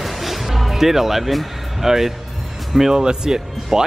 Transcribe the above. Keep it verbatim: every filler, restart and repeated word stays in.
Did eleven. All right, Mila, let's see it. Bye.